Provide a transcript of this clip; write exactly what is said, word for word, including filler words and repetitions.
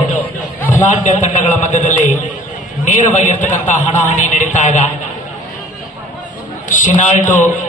ಬಲಾಢ್ಯ ತಂಡಗಳ ಮಧ್ಯದಲ್ಲಿ ನೇರವಾಗಿರ್ತಕ್ಕಂಥ ಹಣಾಹಣಿ ನಡೀತಾ ಇದೆ. ಶಿನಾಲ್ಟು.